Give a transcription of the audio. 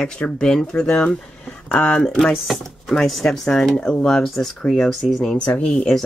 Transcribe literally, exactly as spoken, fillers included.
Extra bin for them. Um, my my stepson loves this Creole seasoning, so he is.